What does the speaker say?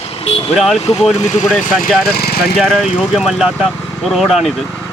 ഒരാൾക്ക് പോലും ഇതുകൂടെ സഞ്ചാര യോഗ്യമല്ലാത്ത ഒരു റോഡാണിത്.